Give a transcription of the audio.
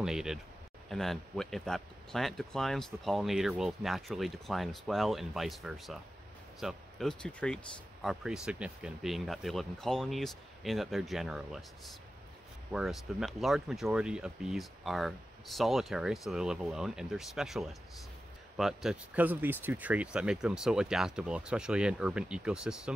Pollinated. And then if that plant declines, the pollinator will naturally decline as well, and vice versa. So those two traits are pretty significant, being that they live in colonies and that they're generalists. Whereas the large majority of bees are solitary, so they live alone, and they're specialists. But it's because of these two traits that make them so adaptable, especially in urban ecosystems.